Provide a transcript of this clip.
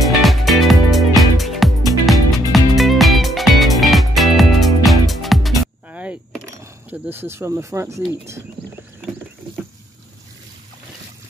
Alright, so this is from the front seat.